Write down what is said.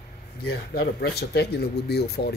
Yeah, that's a pressure test, you know, we build for.